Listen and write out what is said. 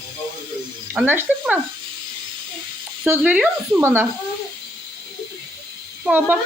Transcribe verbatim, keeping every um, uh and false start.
Anlaştık mı? Söz veriyor musun bana? Aa, bak.